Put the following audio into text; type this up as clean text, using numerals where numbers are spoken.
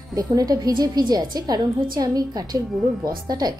দেখুন এটা ভিজে ভিজে আছে, কারণ হচ্ছে আমি কাঠের গুঁড়োর বস্তাটাকে